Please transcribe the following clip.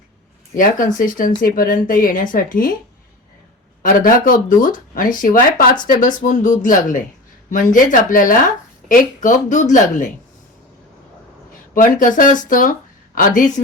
या कन्सिस्टन्सीपर्यंत येण्यासाठी अर्धा कप दूध आणि शिवाय 5 टेबलस्पून दूध लागले, म्हणजेच आपल्याला 1 कप दूध लागले. पण कसं असतं, आधीच.